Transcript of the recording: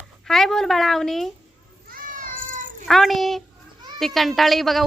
हाय बोल बाळा. अवनी, अवनी, ती कंटाळी बघा.